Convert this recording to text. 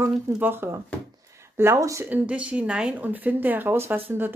Kommenden Woche. Lausche in dich hinein und finde heraus, was hinter